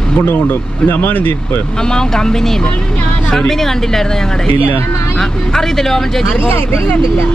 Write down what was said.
കൊണ്ടുപോകും. അമ്മാനെന്തി പോയോ? അമ്മാവൻ കമ്പനിയില്ല. കമ്പനി കണ്ടില്ലായിരുന്നു ഞങ്ങളുടെ. ഇല്ല. അറിയത്തില്ല ഓമൻ ചേച്ചി. കണ്ടില്ല.